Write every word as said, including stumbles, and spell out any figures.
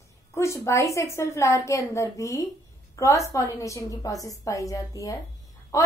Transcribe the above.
कुछ bisexual flower के अंदर भी क्रॉस पॉलिनेशन की प्रोसेस पाई जाती है। और।